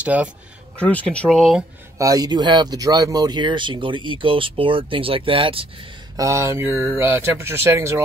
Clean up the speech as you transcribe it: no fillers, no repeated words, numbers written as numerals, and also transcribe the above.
Stuff. Cruise control. You do have the drive mode here, so you can go to Eco, Sport, things like that. Your temperature settings are